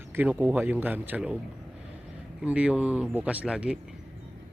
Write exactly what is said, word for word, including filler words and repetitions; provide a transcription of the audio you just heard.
Kinukuha yung gamit sa loob. Hindi yung bukas lagi.